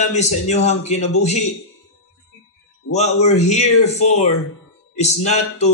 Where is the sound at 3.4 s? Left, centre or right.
Centre.